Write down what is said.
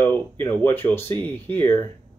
So, you know, what you'll see here